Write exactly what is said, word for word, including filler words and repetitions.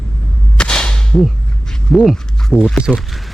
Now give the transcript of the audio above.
Oh, boom. Putis oh.